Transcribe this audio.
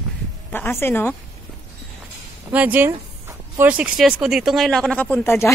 Taas eh, no? Imagine, for 6 years ko dito, ngayon lang ako nakapunta dyan.